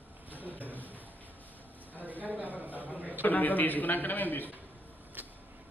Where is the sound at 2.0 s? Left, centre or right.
Right.